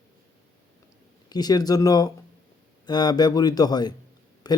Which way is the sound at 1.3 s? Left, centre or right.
Centre.